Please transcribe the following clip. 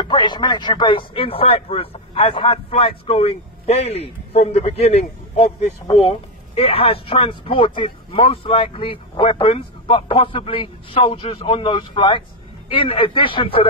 The British military base in Cyprus has had flights going daily from the beginning of this war. It has transported most likely weapons, but possibly soldiers on those flights. In addition to